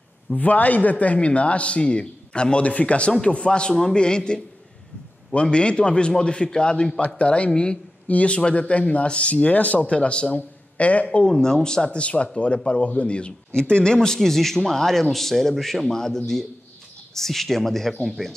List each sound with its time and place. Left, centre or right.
0.3 s speech: left
11.3 s speech: centre